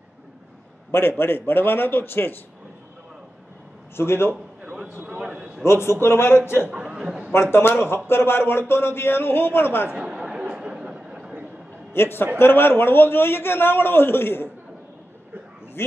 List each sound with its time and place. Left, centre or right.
0.9 s a man's voice: left
3.9 s a man's voice: left
5.3 s a sound: right
5.6 s a man's voice: left
6.7 s a sound: right
7.5 s a man's voice: left
9.8 s chatter: centre
10.4 s a sound: centre
11.9 s a man's voice: left